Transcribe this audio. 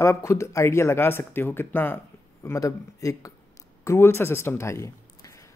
अब आप खुद आइडिया लगा सकते हो कितना मतलब एक क्रूअल सा सिस्टम था ये।